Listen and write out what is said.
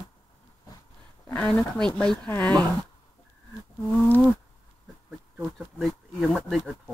អាវនឹងក្មេង3ខែ អូចូលចិត្តដេកផ្អៀងមកដេកឲ្យ។